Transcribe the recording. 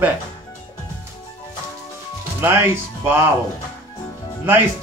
Back. Nice bottle. Nice.